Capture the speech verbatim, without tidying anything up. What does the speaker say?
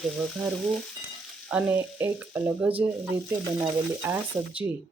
વઘારવું અને એક અલગ જ રીતે બનાવેલી આ સબ્જી.